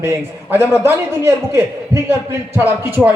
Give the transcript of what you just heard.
beings. আজ আমরা জানি দুনিয়ার বুকে ফিঙ্গারপ্রিন্ট ছাড়া আর কিছু হয়।